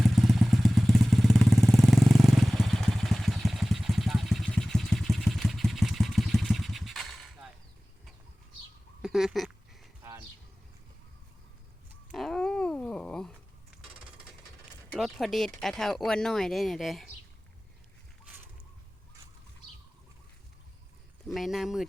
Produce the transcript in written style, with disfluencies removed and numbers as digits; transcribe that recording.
ได้ ผ่าน โอ้ รถพอดีอาเฒ่าอ้วนน้อยได้เนี่ยเด้ ทำไมหน้ามืด